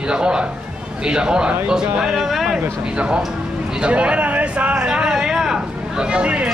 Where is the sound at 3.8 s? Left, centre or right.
Right.